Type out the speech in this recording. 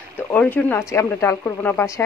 তো ওর জন্য আজকে আমরা ডাল করবো না বাসায়।